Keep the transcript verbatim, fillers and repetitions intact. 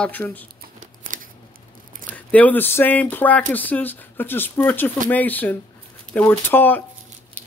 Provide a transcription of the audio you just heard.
Doctrines. They were the same practices, such as spiritual formation, that were taught.